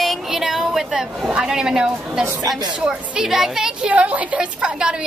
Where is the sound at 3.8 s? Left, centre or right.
Right.